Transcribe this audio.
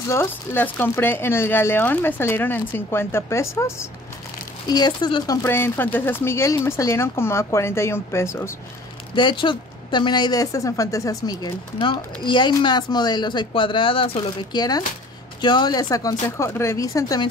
Dos las compré en el Galeón, me salieron en 50 pesos. Y estas las compré en Fantasías Miguel y me salieron como a 41 pesos. De hecho, también hay de estas en Fantasías Miguel, ¿no? Y hay más modelos, hay cuadradas o lo que quieran. Yo les aconsejo, revisen también.